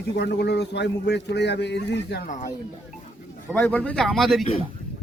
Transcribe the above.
কিছু গন্ডগোল হলো সবাই মুখ বেড়ে চলে যাবে, এই জিনিস যেন না হয়। এটা সবাই বলবে যে আমাদেরই খেলা।